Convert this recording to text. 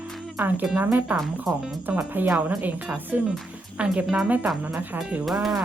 อ่างเก็บน้ำแม่ต๋ำของจังหวัดพะเยานั่นเองค่ะ ซึ่งอ่างเก็บน้ำแม่ต๋ำนั้นนะคะ ถือว่า